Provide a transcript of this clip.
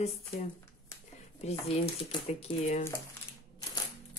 Презентики такие.